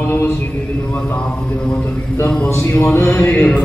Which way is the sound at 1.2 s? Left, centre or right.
Left.